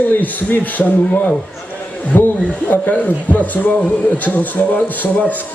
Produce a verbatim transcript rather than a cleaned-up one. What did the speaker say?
Цілий світ шанував, був, працював чехословацький.